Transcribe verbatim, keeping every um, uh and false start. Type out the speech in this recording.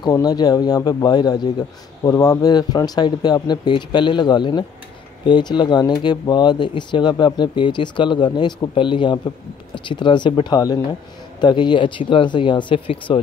कोना जो है वो यहाँ पे बाहर आ जाएगा। और वहाँ पे फ्रंट साइड पे आपने पेच पहले लगा लेना। पेच लगाने के बाद इस जगह पे आपने पेच इसका लगाना है, इसको पहले यहाँ पे अच्छी तरह से बिठा लेना है ताकि ये अच्छी तरह से यहाँ से फिक्स हो।